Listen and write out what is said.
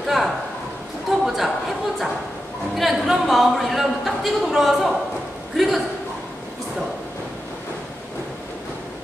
그러니까 붙어보자, 해보자. 그냥 그런 마음으로 1라운드 딱 뛰고 돌아와서 그리고 있어.